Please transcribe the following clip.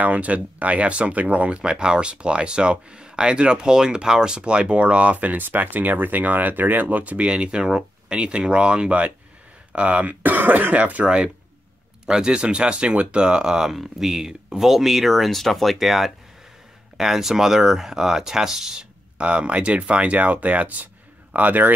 To I have something wrong with my power supply. So I ended up pulling the power supply board off and inspecting everything on it. There didn't look to be anything wrong, but after I did some testing with the voltmeter and stuff like that, and some other tests, I did find out that there